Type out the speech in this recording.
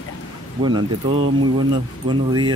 Bueno, ante todo, muy buenos días.